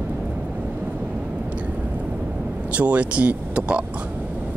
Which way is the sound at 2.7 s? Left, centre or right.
Right.